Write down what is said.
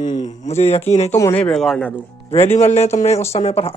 मुझे यकीन है तुम उन्हें बिगाड़ ना दो। वैलीमल ने तुम्हें उस समय पर।